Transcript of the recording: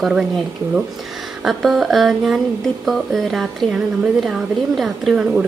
കുറവ് തന്നെയായിരിക്കുള്ളൂ. അപ്പോൾ ഞാൻ ഇതിപ്പോൾ രാത്രിയാണ്, നമ്മളിത് രാവിലെയും രാത്രിയുമാണ്.